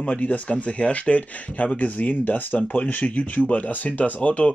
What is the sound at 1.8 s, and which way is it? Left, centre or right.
Speech, left.